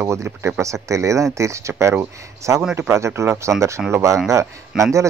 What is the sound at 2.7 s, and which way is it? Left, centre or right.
Speech, right.